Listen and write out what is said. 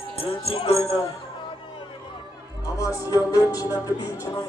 Anything going on? I must see your bench on the beach, you know.